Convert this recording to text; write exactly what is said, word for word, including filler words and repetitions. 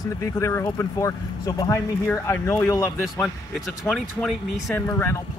The vehicle they were hoping for. So behind me here, I know you'll love this one. It's a twenty twenty Nissan Murano.